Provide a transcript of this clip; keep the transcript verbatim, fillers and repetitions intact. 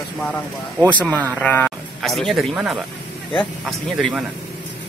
Semarang, Pak. Oh, Semarang. Aslinya dari mana, Pak? Ya? Aslinya dari mana?